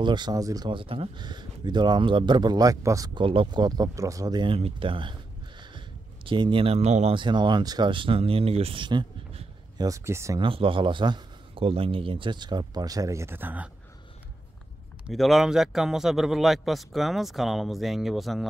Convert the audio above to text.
Qoldirishingizni iltimos etaman. Videolarimizga bir like bosib qo'llab-quvvatlab turasizlar degan umiddaman. Keyin yana novlan senalarni chiqarishni, nerini ko'rsatishni yozib ketsanglar, xudo xolasa qo'ldan kelgancha chiqarib borishga harakat etaman. Videolarimiz yoqqan bo'lsa bir like bosib qo'yamiz. Kanalimizda yangi bo'lsanglar.